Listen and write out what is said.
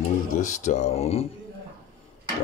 Move this down.